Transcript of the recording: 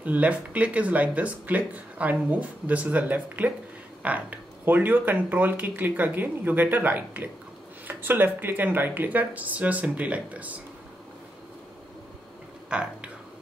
Left click is like this, click and move. This is a left click, and hold your control key, click again, you get a right click. So left click and right click are just simply like this. And